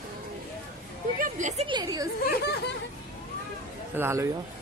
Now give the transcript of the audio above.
तू क्या ब्लेसिंग ले रही है उसकी? लाल भैया।